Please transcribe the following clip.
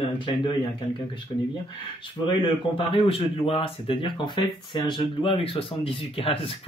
Un clin d'œil à quelqu'un que je connais bien, je pourrais le comparer au jeu de l'oie, c'est-à-dire qu'en fait, c'est un jeu de l'oie avec 78 cases.